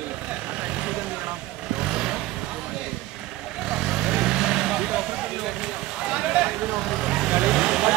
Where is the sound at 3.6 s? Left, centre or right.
Centre.